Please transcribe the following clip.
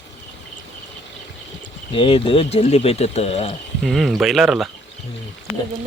ಏ, ಇದು ಜಲ್ದಿ ಬೈತತ್ತ. ಬೈಲಾರಲ್ಲ.